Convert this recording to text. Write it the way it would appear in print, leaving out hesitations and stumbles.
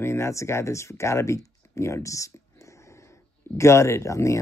That's a guy that's got to be, just gutted on the